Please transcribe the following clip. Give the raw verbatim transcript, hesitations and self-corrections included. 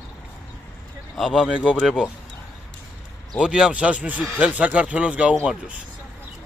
აბა მეგობრებო, მოდი ამ სასმისით მთელ საქართველოს გაუმარჯოს.